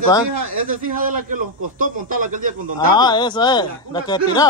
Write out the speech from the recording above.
Esa es hija de la que los costó montar aquel día con Don David. Ah, esa es, la que tiraba.